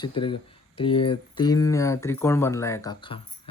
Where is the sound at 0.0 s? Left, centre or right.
Centre.